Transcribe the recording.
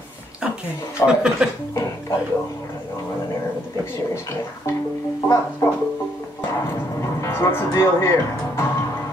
Okay. All right. Gotta go. Gotta go run an errand with the big serious kid. Come on, let's go. So what's the deal here?